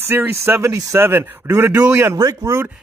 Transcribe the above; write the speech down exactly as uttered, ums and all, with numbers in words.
Series seventy-seven. We're doing a dually on Rick Rude.